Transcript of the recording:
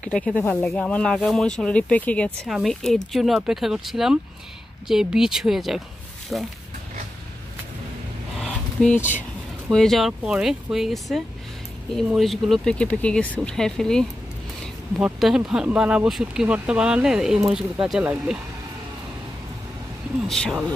এটা খেতে ভালো লাগে। আমার নাগা মরিচ অলরেডি পেকে গেছে, আমি এর জন্য অপেক্ষা করছিলাম যে বীজ হয়ে যাক। তো বীজ হয়ে যাওয়ার পরে হয়ে গেছে, এই মরিচগুলো পেকে পেকে গেছে, উঠায় ফেলি। ভর্তা বানাবো, শুটকি ভর্তা বানালে এই মরিচগুলো কাজে লাগবে ইনশাআল্লাহ।